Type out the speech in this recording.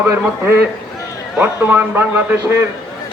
মধ্যে বর্তমান বাংলাদেশের।